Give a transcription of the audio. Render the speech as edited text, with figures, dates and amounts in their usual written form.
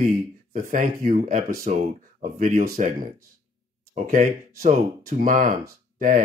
The thank you episode of video segments. Okay, so to moms, dads,